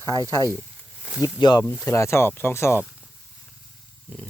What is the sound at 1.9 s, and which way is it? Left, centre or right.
Speech, left.